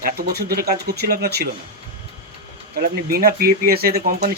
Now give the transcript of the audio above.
এত বছর ধরে কাজ করছিল, আপনার ছিল না। তাহলে আপনি বিনা পিএপিএসআইতে কোম্পানি।